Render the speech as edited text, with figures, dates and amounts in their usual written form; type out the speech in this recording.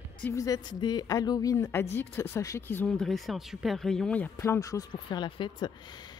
Si vous êtes des Halloween addicts, sachez qu'ils ont dressé un super rayon. Il y a plein de choses pour faire la fête.